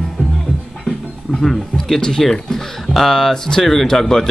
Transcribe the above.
Good to hear. So today we're going to talk about